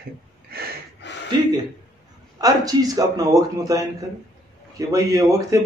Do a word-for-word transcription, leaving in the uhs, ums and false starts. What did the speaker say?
ठीक है, हर चीज़ का अपना वक्त मुतय्यन करें कि भाई ये वक्त है।